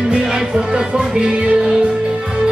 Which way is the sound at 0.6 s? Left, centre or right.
Right.